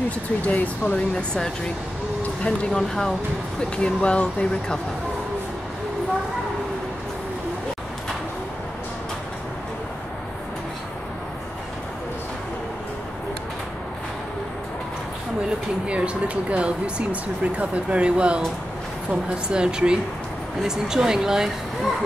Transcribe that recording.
2 to 3 days following their surgery, depending on how quickly and well they recover. And we're looking here at a little girl who seems to have recovered very well from her surgery and is enjoying life.